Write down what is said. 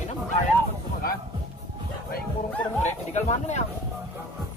Kaya naman kumaga. Ay, kurong-kurong ulit. Hindi kalmahan na yan.